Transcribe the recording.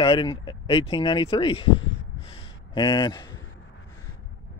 Died in 1893. And